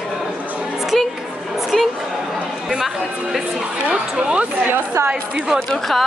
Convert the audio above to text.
Es klingt, es klingt. Wir machen jetzt ein bisschen Fotos. Jossa ist die Fotografin.